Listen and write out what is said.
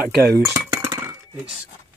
That goes, it's